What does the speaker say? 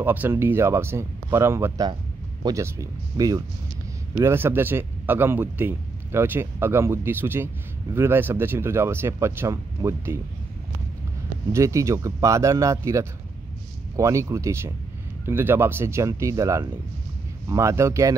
Option D જવાબ આવશે, પરમ વત્તા ઓજસ્વી. બીજું વિરોધાભાસી શબ્દ છે અગમ બુદ્ધિ. કયો છે? અગમ બુદ્ધિ શું છે? વિરોધાભાસી શબ્દ છે મિત્રો, જવાબ આવશે પચ્છમ બુદ્ધિ. જે ત્રીજો કે પાદરના તીરથ કોની કૃતિ છે? તો મિત્રો જવાબ આવશે જયંતિ દલાલની. માધવ ક્યાં?